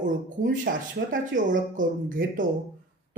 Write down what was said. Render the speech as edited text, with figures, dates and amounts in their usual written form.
ओळखून शाश्वताची ओळख करून घेतो.